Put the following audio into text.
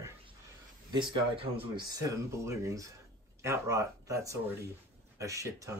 This guy comes with 7 balloons. Outright, that's already a shit ton.